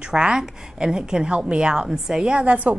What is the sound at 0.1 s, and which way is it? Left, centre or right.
A woman's voice, centre.